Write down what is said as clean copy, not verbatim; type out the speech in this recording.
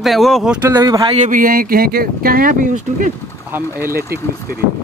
वो हॉस्टल अभी भाई ये भी यहीं के क्या है आप हॉस्टल के? हम इलेक्ट्रिक मिस्त्री।